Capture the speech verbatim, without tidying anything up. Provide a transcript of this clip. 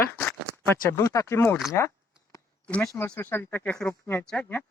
Patrzcie, był taki mur, nie? I myśmy usłyszeli takie chrupnięcie, nie?